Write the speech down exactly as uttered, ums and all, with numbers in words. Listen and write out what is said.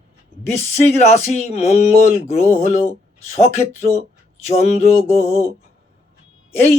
বৃশ্চিক রাশি মঙ্গল গ্রহ হল সক্ষেত্র, চন্দ্র গ্রহ। এই।